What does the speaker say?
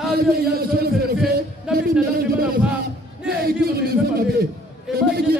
Avion ya solo ferefe, na birin na lanxi bara fa, ne e gixi minfe ma be. E ma gixi.